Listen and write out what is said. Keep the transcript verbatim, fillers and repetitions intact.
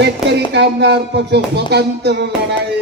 शेतकरी कामगार पक्ष स्वतंत्र लढाई.